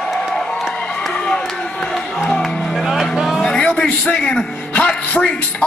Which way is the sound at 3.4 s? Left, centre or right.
Centre.